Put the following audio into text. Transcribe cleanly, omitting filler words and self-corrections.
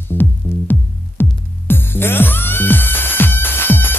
(no speech)